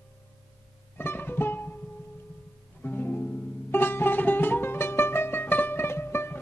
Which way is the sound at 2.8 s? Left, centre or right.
Left.